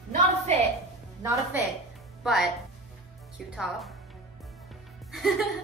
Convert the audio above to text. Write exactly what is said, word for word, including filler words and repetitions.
Not a fit, not a fit, but cute top.